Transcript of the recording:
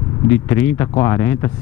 De 30, 40,